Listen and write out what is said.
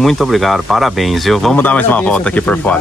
Muito obrigado, parabéns, viu? Vamos dar mais uma volta aqui por fora.